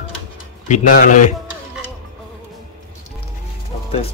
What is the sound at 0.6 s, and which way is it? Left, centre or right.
Speech, left.